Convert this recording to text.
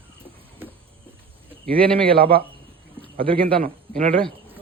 ಇದೇ ನಿಮಗೆ ಲಾಭ ಅದ್ರಗಿಂತನೂ. ಏನು ಹೇಳ್ರಿ?